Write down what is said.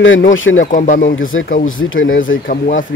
Ile notion ya kwamba ameongezeka uzito inaweza ikamuathiri.